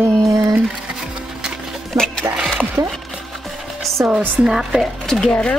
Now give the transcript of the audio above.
And like that, okay? So snap it together.